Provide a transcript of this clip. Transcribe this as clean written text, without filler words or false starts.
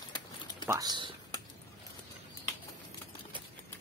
Pas.